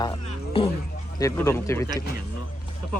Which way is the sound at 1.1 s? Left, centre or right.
Centre.